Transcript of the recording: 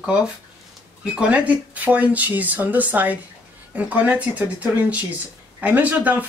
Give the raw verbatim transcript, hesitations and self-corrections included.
Curve. You connect it four inches on the side and connect it to the three inches. I measure down.